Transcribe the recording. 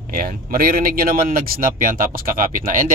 Ayan. Maririnig nyo naman nag-snap yan tapos kakapit na. And